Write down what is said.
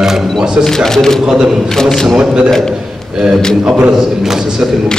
مؤسسة إعداد القادة من 5 سنوات بدأت من أبرز المؤسسات.